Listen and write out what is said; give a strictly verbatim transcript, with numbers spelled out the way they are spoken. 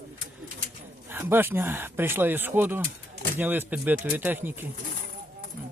Башня прийшла із сходу, зняли з підбитої техніки.